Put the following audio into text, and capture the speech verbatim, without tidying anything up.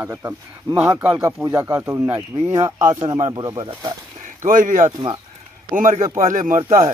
महाकाल का पूजा करता हूँ नाइट में। यहाँ आसन हमारा बरोबर रहता है। कोई भी आत्मा उम्र के पहले मरता है।